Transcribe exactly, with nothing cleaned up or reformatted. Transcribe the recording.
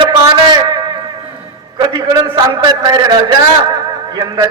पान आहे, कधी कडून सांगता येत नाही रे राजा. यंदा.